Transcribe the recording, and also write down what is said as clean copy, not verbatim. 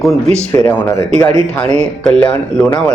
एकूण 20 फेऱ्या होणार आहेत. ही गाडी ठाणे, कल्याण, लोणावळा.